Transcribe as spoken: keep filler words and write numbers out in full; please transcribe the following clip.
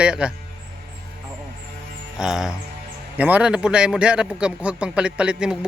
Kaya ka. Oo. Ah. Nya mao ra na pud na imo diha ra pud ka mukuhag pang palit-palit nimo.